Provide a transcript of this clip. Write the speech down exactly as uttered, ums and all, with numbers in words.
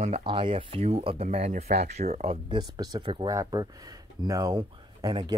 On the I F U of the manufacturer of this specific wrapper? No. And again,